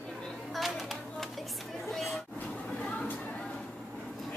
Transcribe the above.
Excuse me.